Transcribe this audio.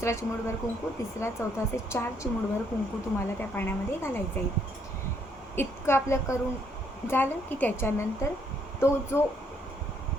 दुसरा चिमूटभर कुंकू, तिसरा, चौथा, असे 4 चिमूटभर कुंकू तुम्हाला त्या पाण्यामध्ये घालायचं आहे. इतकं आपलं करून झालं की त्याच्यानंतर तो जो